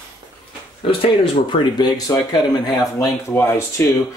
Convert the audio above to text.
Those taters were pretty big, so I cut them in half lengthwise too.